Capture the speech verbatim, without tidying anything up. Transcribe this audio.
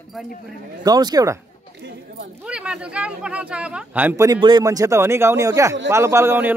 गाउनुहोस् के एउटा। हामी पनि बुढे मान्छे त हो नि, गाउने हो क्या, पालो पालो गाउने।